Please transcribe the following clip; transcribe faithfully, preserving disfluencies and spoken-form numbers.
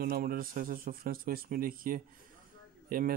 Motors. तो friends, तो इसमें देखिए एम।